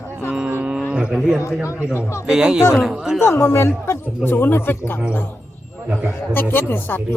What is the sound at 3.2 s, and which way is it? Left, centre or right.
Speech, left.